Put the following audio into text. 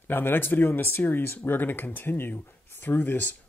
Now, in the next video in this series, we are going to continue through this